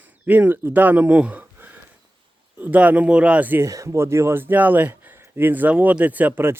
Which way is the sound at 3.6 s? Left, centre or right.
Right.